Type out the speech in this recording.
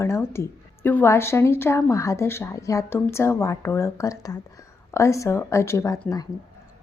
बनवती किंवा शनीच्या महादशा ह्या तुमचं वाटोळं करतात असं अजिबात नाही.